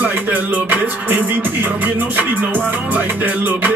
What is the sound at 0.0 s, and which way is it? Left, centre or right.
Music, right.